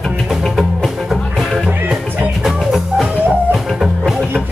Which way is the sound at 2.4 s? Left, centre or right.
Centre.